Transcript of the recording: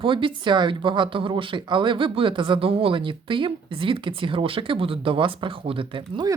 Пообіцяють багато грошей, але ви будете задоволені тим, звідки ці грошики будуть до вас приходити. Ну і